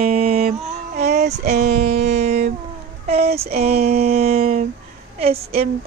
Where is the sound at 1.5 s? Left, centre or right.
Right.